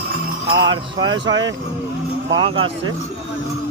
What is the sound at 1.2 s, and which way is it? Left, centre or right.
Speech, right.